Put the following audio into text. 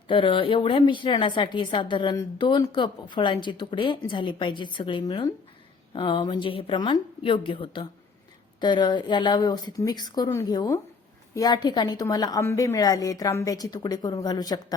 तर एवढ्या मिश्रणासाठी साधारण 2 कप फळांचे तुकडे झाले पाहिजेत सगळे मिळून, म्हणजे हे प्रमाण योग्य होतं. तर याला व्यवस्थित मिक्स करून घेऊ. या ठिकाणी तुम्हाला आंबे मिळाले तर आंब्याचे तुकडे करून घालू शकता.